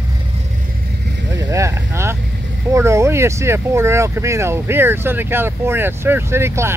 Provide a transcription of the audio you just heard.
Look at that, huh? Four-door, where do you see a four-door El Camino? Here in Southern California, Surf City Classic.